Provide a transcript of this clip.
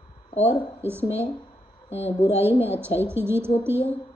और इसमें बुराई में अच्छाई की जीत होती है।